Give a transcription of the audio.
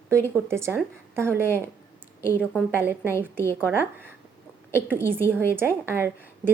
তৈরি করতে চান, তাহলে এইরকম প্যালেট নাইফ দিয়ে করা একটু ইজি হয়ে যায় আর।